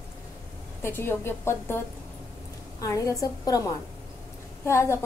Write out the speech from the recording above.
त्याची योग्य पद्धत आणि त्याचं प्रमाण हे आज आपण.